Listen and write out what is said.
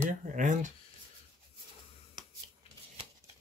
Here, and.